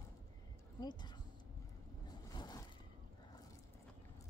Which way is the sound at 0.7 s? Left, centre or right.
Centre.